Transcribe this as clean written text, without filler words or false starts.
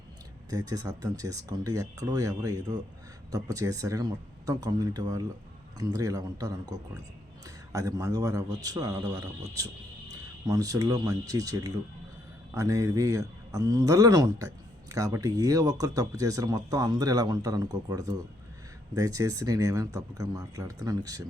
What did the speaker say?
దయచేసి అర్థం చేసుకోండి. ఎక్కడో ఎవరో ఏదో తప్పు చేశారని మొత్తం కమ్యూనిటీ వాళ్ళు అందరూ ఇలా ఉంటారు అనుకోకూడదు. అది మగవారు అవ్వచ్చు, ఆడవారు అవ్వచ్చు. మనుషుల్లో మంచి చెడులు అనేవి అందరిలోనే ఉంటాయి. కాబట్టి ఏ ఒక్కరు తప్పు చేసినా మొత్తం అందరూ ఇలా ఉంటారు అనుకోకూడదు. దయచేసి నేను ఏమైనా తప్పుగా మాట్లాడితే నన్ను క్షమించండి.